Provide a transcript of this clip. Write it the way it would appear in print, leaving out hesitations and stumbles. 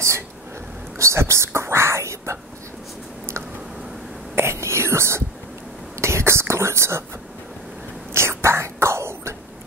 Subscribe and use the exclusive coupon code.